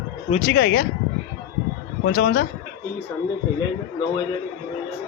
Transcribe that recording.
रुचि का है क्या? कौन सा कौन सा? ये सामने थैले 9000, 2000.